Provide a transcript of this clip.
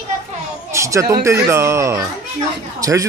진짜 똥돼지다. 제주.